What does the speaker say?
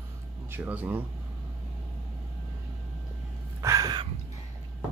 Cheirosinha.